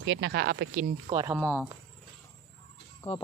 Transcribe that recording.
เพชรนะคะ เอาไปกินกทม ก็